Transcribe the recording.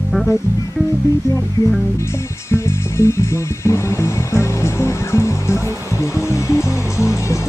(no speech)